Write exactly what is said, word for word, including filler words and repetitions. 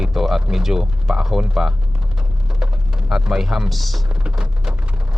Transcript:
Dito at medyo paahon pa at may humps.